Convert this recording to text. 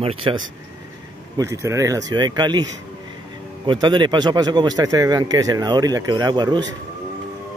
Marchas multitudinarias en la ciudad de Cali, contándole paso a paso cómo está este tanque desalenador y la quebrada Guarruz.